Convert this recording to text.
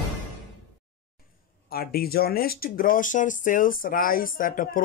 A dishonest grocer sells rice at a